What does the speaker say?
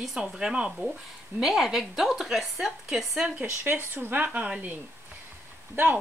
Ils sont vraiment beaux, mais avec d'autres recettes que celles que je fais souvent en ligne. Donc,